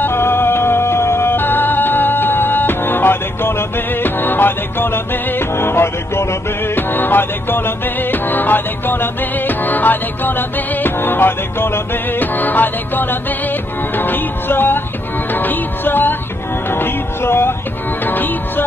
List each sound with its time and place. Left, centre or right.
0.0 s music: left
6.7 s music: left
18.0 s music: left